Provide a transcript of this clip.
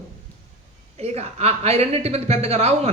ఇక ఆ రెండింటి మీద పెద్దగా రావు.